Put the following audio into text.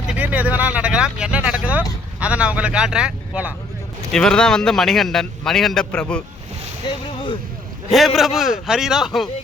திடீர்னு எது வேணாலும் நடக்கலாம். என்ன நடக்குதோ அதை நான் உங்களுக்கு காட்டுறேன், போகலாம். இவர் தான் வந்து மணிகண்டன், மணிகண்ட பிரபு. ஹே பிரபு ஹரிராவ்.